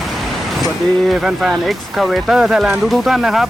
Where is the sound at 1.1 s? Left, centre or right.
Centre.